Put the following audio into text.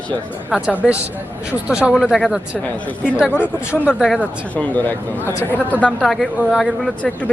আছে। আচ্ছা, বেশ সুস্থ সবলও দেখা যাচ্ছে। হ্যাঁ, সুস্থ। তিনটা গরু খুব সুন্দর দেখা যাচ্ছে। সুন্দর একদম। আচ্ছা, এটা তো দামটা আগেরগুলো হচ্ছে একটু।